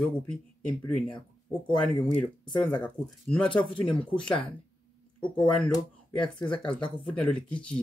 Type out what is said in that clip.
Kuphi empilweni yakho? Ugowani ke nguye lo usebenza kakhulu, noma kuthiwa futhi unemkhuhlane, ugowani lo uyakusiza, igazi lakho futhi nalo ligijime.